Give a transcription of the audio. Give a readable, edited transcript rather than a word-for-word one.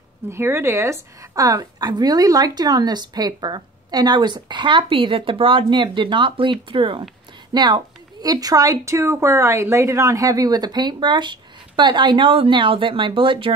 And here it is. I really liked it on this paper, and I was happy that the broad nib did not bleed through. Now, it tried to where I laid it on heavy with a paintbrush, but I know now that my bullet journal